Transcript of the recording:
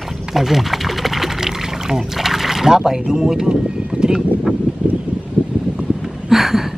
Oke. Kenapa hidungmu itu, Putri?